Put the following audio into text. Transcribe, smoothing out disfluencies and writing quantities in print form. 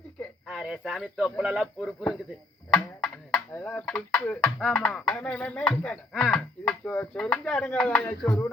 Array சாமி, தொப்புளெல்லாம் புறு புருங்குது. அதெல்லாம் பிப்பு. ஆமா. இது சொரிஞ்ச அடங்காத சொரு.